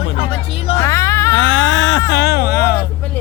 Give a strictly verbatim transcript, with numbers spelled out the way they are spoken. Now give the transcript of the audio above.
เข้าบัญชีโลด อ้าวอ้าว ไป